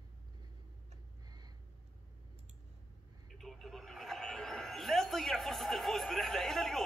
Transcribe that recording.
لا تضيع فرصة الفوز برحلة إلى اليورو.